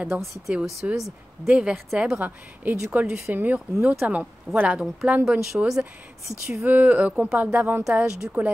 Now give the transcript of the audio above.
Densité osseuse des vertèbres et du col du fémur notamment. Voilà, donc plein de bonnes choses. Si tu veux qu'on parle davantage du collagène,